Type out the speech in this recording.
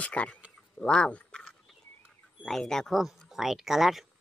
Wow guys, দেখো white colour.